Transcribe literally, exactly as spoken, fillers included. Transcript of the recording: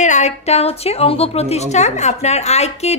আরেকটা হচ্ছে অঙ্গ প্রতিষ্ঠান আপনার আইকে।